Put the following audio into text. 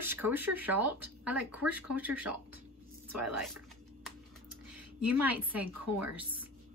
Kosher salt. I like coarse kosher salt. That's what I like. You might say coarse.